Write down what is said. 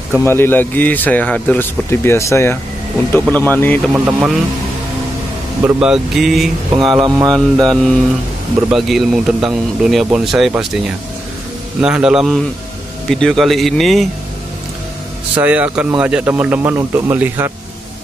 Kembali lagi saya hadir seperti biasa ya, untuk menemani teman-teman berbagi pengalaman dan berbagi ilmu tentang dunia bonsai pastinya. Nah, dalam video kali ini saya akan mengajak teman-teman untuk melihat